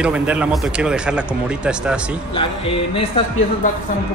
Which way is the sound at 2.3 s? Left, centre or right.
Left.